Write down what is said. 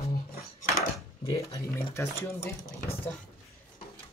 De alimentación de, ahí está.